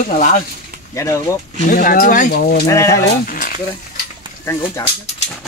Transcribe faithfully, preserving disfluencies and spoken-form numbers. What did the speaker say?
Nước là lợ. Dạ được bố. Nước là chú ấy. Đây đây đây. Căn cổ chợ.